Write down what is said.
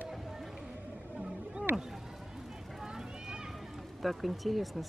Так интересно.